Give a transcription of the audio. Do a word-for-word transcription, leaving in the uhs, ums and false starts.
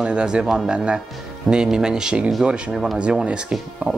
De azért van benne némi mennyiségű gore, és ami van, az jól néz ki.